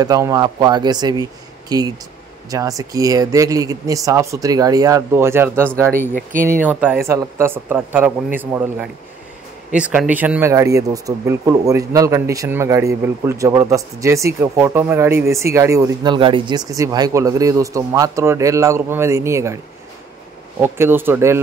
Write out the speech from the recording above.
देता हूँ मैं आपको आगे से भी कि जहाँ से की है। देख ली कितनी साफ़ सुथरी गाड़ी यार, 2010 गाड़ी, यकीन ही नहीं होता, ऐसा लगता है 17 18 19 मॉडल गाड़ी। इस कंडीशन में गाड़ी है दोस्तों, बिल्कुल ओरिजिनल कंडीशन में गाड़ी है, बिल्कुल ज़बरदस्त। जैसी फ़ोटो में गाड़ी वैसी गाड़ी, ओरिजिनल गाड़ी। जिस किसी भाई को लग रही है दोस्तों, मात्र 1.5 लाख रुपए में देनी है गाड़ी। ओके दोस्तों, 1.5।